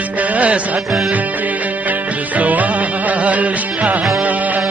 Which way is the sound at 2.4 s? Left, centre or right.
Right.